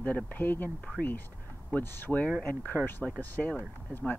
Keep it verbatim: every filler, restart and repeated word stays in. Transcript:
That a pagan priest would swear and curse like a sailor, as my